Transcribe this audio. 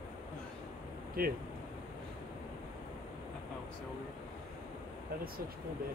Dude. That felt so weird. That is such cool data.